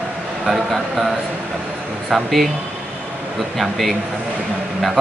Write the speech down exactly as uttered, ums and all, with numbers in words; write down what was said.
Tarik ke atas, ke samping, ikut nyamping, samping ikut nyamping. Nah,